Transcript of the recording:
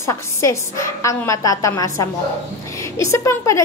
Success ang matatamasa mo. Isa pang